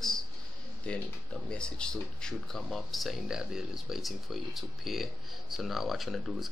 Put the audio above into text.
Then the message should come up saying that it is waiting for you to pair. So now what you want to do is